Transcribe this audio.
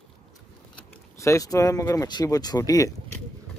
Size तो है मगर मच्छी बहुत छोटी है।